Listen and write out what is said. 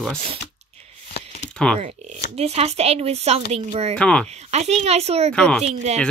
To us. Come on. Bro, this has to end with something, bro. Come on. I think I saw a good thing there.